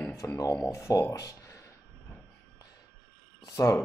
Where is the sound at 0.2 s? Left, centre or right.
Left.